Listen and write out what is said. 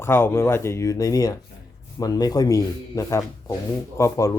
เข้าไม่ว่าจะอยู่ในเนี่ย มันไม่ค่อยมีนะครับ ผมก็พอรู้